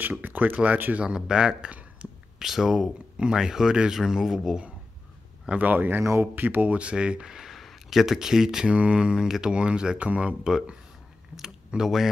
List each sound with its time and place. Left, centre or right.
0.0 s speech: right
0.9 s speech: centre
5.5 s speech: right
6.8 s speech: right
7.3 s a sound: centre
8.6 s speech: right
10.4 s speech: centre